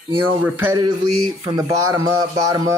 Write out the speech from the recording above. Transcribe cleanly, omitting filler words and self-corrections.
you know, repetitively from the bottom up,